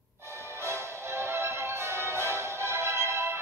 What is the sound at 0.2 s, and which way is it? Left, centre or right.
Music, right.